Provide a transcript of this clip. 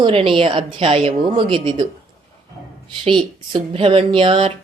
3ನೆಯ ಅಧ್ಯಾಯವು ಮುಗಿದಿದು. ಶ್ರೀ ಸುಬ್ರಹ್ಮಣ್ಯಾರ್ಪಣಮಸ್ತು.